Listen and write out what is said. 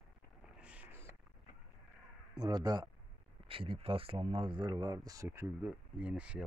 Burada çelik paslanmazları vardı, söküldü, yenisi.